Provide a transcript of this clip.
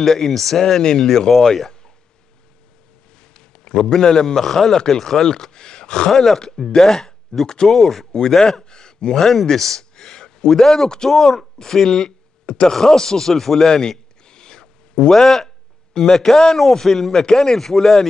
إنسان لغاية. ربنا لما خلق الخلق خلق ده دكتور وده مهندس وده دكتور في التخصص الفلاني ومكانه في المكان الفلاني.